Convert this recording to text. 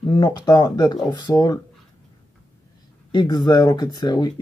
النقطة ذات الأفصول x zéro كتساوي.